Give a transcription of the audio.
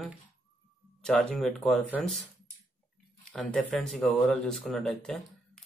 Charging పెట్టుకోవాలి friends. అంతే friends. ఇక ఓవరాల్ చూసుకున్నట్టయితే.